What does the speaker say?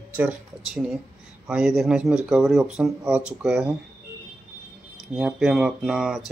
Picture अच्छी नहीं है। हाँ, ये देखना, इसमें रिकवरी ऑप्शन आ चुका है। यहाँ पे हम अपना।